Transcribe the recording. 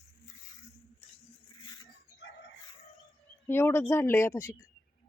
एवढंच झाडलंय आता शिक.